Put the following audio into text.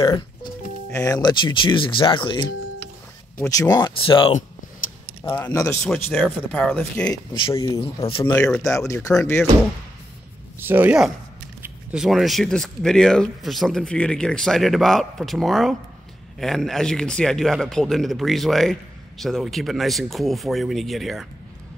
And let you choose exactly what you want. So another switch there for the power liftgate. I'm sure you are familiar with that with your current vehicle. So yeah, just wanted to shoot this video for something for you to get excited about for tomorrow. And as you can see, I do have it pulled into the breezeway so that we keep it nice and cool for you when you get here.